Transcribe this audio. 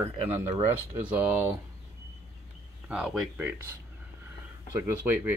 And then the rest is all wakebaits. So like this wake bait